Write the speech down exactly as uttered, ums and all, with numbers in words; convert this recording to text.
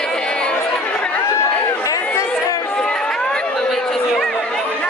And sisters.